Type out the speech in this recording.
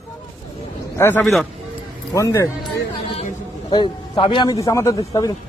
এই চাবি ধর, ফোন দে। এই চাবি আমি দিছি, আমাদের চাবি দে।